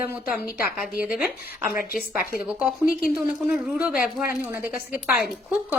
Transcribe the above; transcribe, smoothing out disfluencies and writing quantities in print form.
মতো আপনি টাকা দিয়ে দেবেন, আমরা ড্রেস পাঠিয়ে দেবো। কখনই কিন্তু কোনো রূঢ় ব্যবহার আমি ওনাদের কাছ থেকে পাইনি। খুব।